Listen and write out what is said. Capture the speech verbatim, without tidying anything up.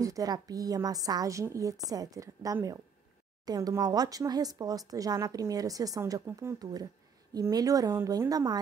Fisioterapia, massagem e etcétera da Mel, tendo uma ótima resposta já na primeira sessão de acupuntura e melhorando ainda mais.